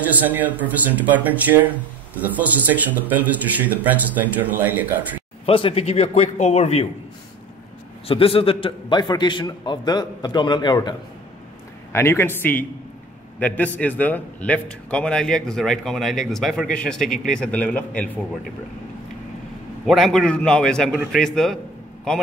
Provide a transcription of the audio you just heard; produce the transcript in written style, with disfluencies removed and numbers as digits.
Sanyal, Professor and Department Chair. This is the first section of the pelvis to show you the branches of the internal iliac artery. First, let me give you a quick overview. So this is the bifurcation of the abdominal aorta. And you can see that this is the left common iliac, this is the right common iliac. This bifurcation is taking place at the level of L4 vertebra. What I'm going to do now is I'm going to trace the common